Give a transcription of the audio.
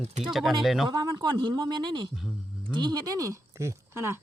ติจักอันเลยเนาะ เพราะว่ามันก้อนหินบ่แม่นเด้นี่ จีเห็ดเด้นี่ ที่ หั่นน่ะ